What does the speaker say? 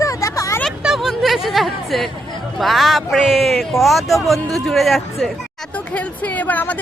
দেখো আরেকটা বন্ধু এসে যাচ্ছে, বাপরে কত বন্ধু জুড়ে যাচ্ছে, এত খেলছে। এবার আমাদের।